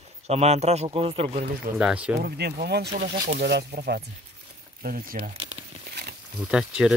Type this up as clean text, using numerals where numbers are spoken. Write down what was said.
Și am mai intrat și o cozut strugurile jos. Da, și eu. O rup din pământ și o las acolo, de la suprafață. Rădăcina. Uitați ce.